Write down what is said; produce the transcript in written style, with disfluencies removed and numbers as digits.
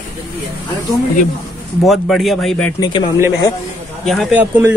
ये बहुत बढ़िया भाई बैठने के मामले में है। यहाँ पे आपको मिल